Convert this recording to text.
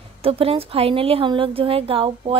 तो friends finally हम लोग जो है गांव पहुंच।